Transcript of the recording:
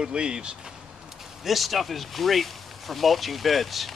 Leaves. This stuff is great for mulching beds.